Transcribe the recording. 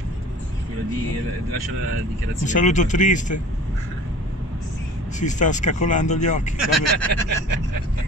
Quello di lascia la dichiarazione. Un saluto triste. Si sta scacolando gli occhi. Vabbè.